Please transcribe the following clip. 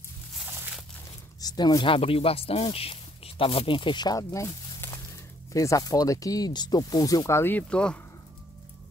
O sistema já abriu bastante, que estava bem fechado, né? Fez a poda aqui, destopou os eucaliptos, ó.